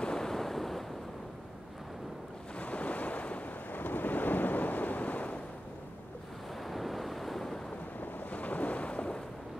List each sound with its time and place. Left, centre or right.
0.0 s waves: centre
2.6 s waves: left
6.6 s waves: centre
8.0 s waves: left